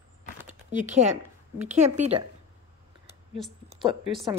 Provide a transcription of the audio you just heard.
You can't beat it. Just flip through some